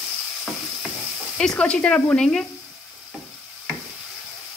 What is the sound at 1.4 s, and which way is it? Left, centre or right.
Speech, centre.